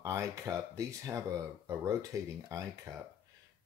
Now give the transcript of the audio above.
Eye cup. These have a rotating eye cup.